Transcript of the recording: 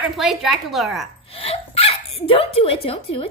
Replace Draculaura. Don't do it, don't do it.